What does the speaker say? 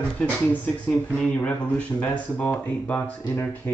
15-16 Panini Revolution Basketball 8-box inner case.